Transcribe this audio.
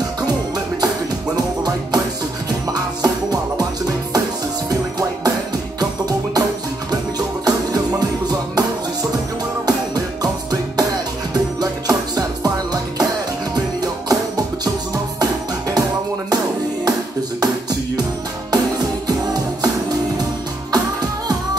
Come on, let me take you in all the right places. Keep my eyes open while I watch you make faces. Feeling quite dandy, comfortable and cozy. Let me draw the curtains cause my neighbors are nosy. So make a little room, here comes Big Daddy. Big like a truck, satisfying like a caddy. Many are called, but the chosen are few. And all I wanna know, is it good to you? Is it good to you?